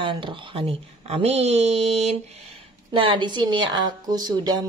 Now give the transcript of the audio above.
Rohani. Amin. Nah, di sini aku sudah